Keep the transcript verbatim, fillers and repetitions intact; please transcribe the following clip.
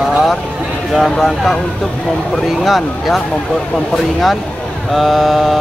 Dalam rangka untuk memperingan ya, memperingan eh,